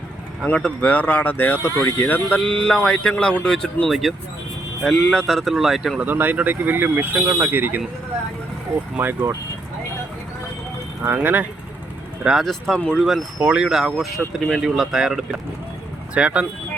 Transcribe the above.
അങ്ങോട്ട് വേറൊരാളുടെ ദേഹത്തോട്ട് ഒഴിക്കുക. ഇതെന്തെല്ലാം ഐറ്റങ്ങളാണ് കൊണ്ടുവച്ചിട്ടെന്ന് നോക്കി, എല്ലാ തരത്തിലുള്ള ഐറ്റങ്ങൾ. അതുകൊണ്ട് അതിന്റെ ഇടയ്ക്ക് വലിയ മിഷൻ കണ്ണൊക്കെ ഇരിക്കുന്നു. ഓഹ് my God. അങ്ങനെ രാജസ്ഥാൻ മുഴുവൻ ഹോളിയുടെ ആഘോഷത്തിന് വേണ്ടിയുള്ള തയ്യാറെടുപ്പിൽ. ചേട്ടൻ.